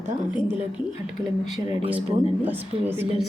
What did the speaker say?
ఇందులోకి అటుకుల mixture ready అవుతుందండి. పసుపు వేసుకుందాం.